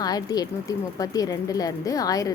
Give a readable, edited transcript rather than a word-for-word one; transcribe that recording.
1832லேருந்து.